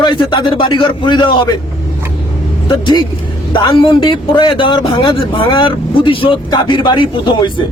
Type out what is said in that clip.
রয়েছে তাদের বাড়িঘর পুড়িয়ে দেওয়া হবে। তো ঠিক ধানমন্ডি পুড়িয়ে দেওয়ার ভাঙার প্রতিশোধ কাফির বাড়ি প্রথম হয়েছে।